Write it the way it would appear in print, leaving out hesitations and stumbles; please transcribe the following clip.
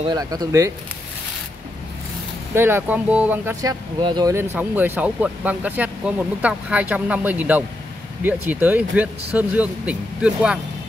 Với lại các thượng đế. Đây là combo băng cassette vừa rồi lên sóng 16 cuộn băng cassette có một mức tóc 250.000 đồng. Địa chỉ tới huyện Sơn Dương, tỉnh Tuyên Quang.